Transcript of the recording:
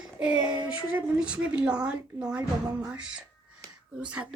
Şurada bunun içinde bir Noel babam var. Bunu saklıyorum.